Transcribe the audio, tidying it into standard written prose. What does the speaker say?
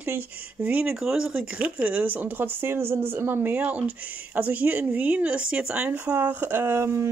Wie eine größere Grippe ist und trotzdem sind es immer mehr und also hier in Wien ist jetzt einfach